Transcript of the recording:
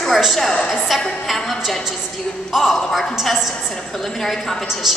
To our show, a separate panel of judges viewed all of our contestants in a preliminary competition.